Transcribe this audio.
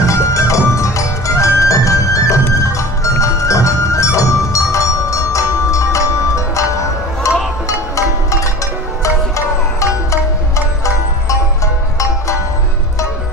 (no speech)